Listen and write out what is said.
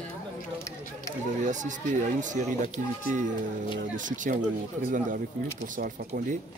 Vous avez assisté à une série d'activités de soutien au président de la République, professeur Alpha Condé.